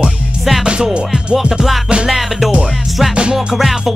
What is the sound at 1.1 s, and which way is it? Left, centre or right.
Music, centre.